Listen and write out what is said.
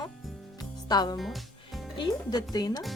Ставимо. І дитина.